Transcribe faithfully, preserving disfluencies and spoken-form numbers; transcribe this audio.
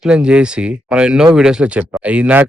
Explain చేసి మనం ఎన్నో వీడియోస్ లో చెప్పాం. అయినా.